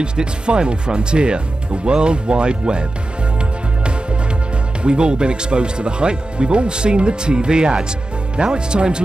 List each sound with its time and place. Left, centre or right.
0.0 s speech: right
4.8 s speech: right